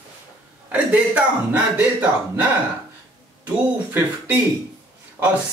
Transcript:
अरे देता हूं ना, देता हूं ना, 250 और।